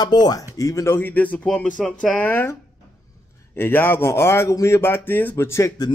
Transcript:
Boy, even though he disappoint me sometime, and y'all gonna argue with me about this, but check the